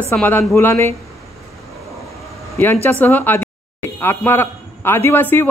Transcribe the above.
समाधान भोलाने यांच्यासह आदिवासी.